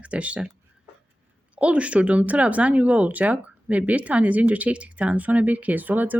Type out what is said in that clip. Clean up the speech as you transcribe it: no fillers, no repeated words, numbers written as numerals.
Arkadaşlar, oluşturduğum trabzan yuva olacak ve bir tane zincir çektikten sonra bir kez doladım.